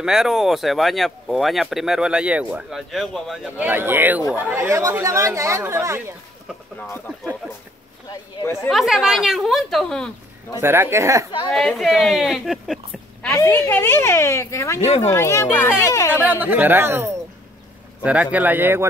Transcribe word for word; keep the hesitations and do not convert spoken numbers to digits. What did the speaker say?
Primero o se baña o baña primero la yegua. La yegua baña. La yegua. La yegua sí la baña, él no se baña. No, tampoco. Pues sí, o se bañan juntos. No. ¿Será que? Pues sí. Así que dije, que se bañan con la yegua. ¿Será, ¿Será que la yegua